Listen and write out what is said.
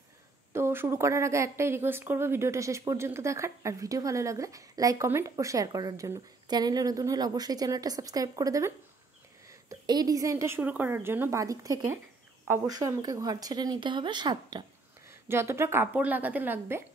তো শুরু করার আগে একটাই রিকোয়েস্ট করবো, ভিডিওটা শেষ পর্যন্ত দেখার, আর ভিডিও ভালো লাগলে লাইক, কমেন্ট ও শেয়ার করার জন্য। চ্যানেলে নতুন হলে অবশ্যই চ্যানেলটা সাবস্ক্রাইব করে দেবেন। তো এই ডিজাইনটা শুরু করার জন্য বাদিক থেকে অবশ্যই আমাকে ঘর ছেড়ে নিতে হবে 7টা, যতটা কাপড় লাগাতে লাগবে।